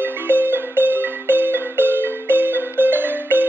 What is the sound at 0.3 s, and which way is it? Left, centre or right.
Marimba, right.